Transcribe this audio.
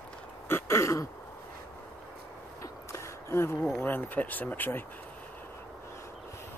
And have a walk around the pet cemetery.